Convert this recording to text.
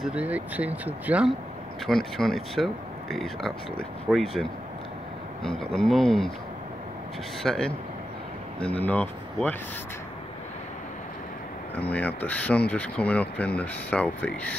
The 18th of Jan 2022. It is absolutely freezing. And we've got the moon just setting in the northwest, and we have the sun just coming up in the southeast.